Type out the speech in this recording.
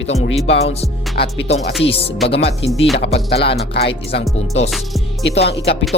7 rebounds at 7 assists, bagamat hindi nakapagtala ng kahit isang puntos. Ito ang ikapitong